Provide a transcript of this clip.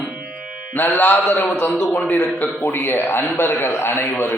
நல்லாதரவு தந்து கொண்டிருக்கக்கூடிய அன்பர்கள் அனைவருக்கும்.